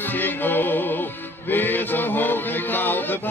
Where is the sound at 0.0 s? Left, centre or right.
Left.